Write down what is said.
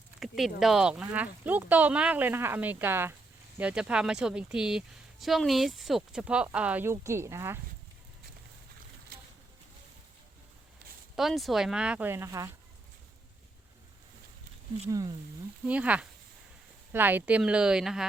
ติดดอกนะคะ ลูกโตมากเลยนะคะ อเมริกา เดี๋ยวจะพามาชมอีกที ช่วงนี้สุกเฉพาะยูกินะคะ ต้นสวยมากเลยนะคะ นี่ค่ะ ไหลเต็มเลยนะคะ